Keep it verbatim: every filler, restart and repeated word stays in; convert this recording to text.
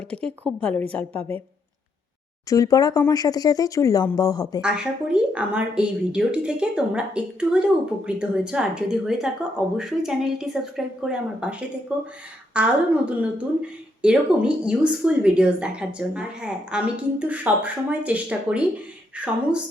থেকে খুব ভালো রেজাল্ট পাবে। চুল পড়া কমার সাথে সাথে চুল লম্বাও হবে। আশা করি আমার এই ভিডিওটি থেকে তোমরা একটু হলেও উপকৃত হয়েছো। আর যদি হয়ে থাকো, অবশ্যই চ্যানেলটি সাবস্ক্রাইব করে আমার পাশে থেকো আরও নতুন নতুন এরকমই ইউজফুল ভিডিওস দেখার জন্য। আর হ্যাঁ, আমি কিন্তু সব সময় চেষ্টা করি সমস্ত।